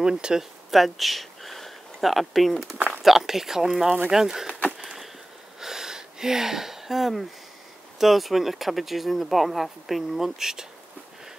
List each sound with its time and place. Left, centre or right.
0.0 s speech: centre
0.7 s speech: centre
4.7 s a sound: centre
8.0 s speech: centre